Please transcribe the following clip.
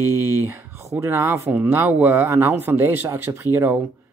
Goedenavond. Nou, aan de hand van deze Accept Giro.